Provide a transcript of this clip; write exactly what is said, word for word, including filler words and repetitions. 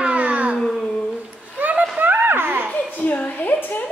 Got a back. Look at you. Hey, turn.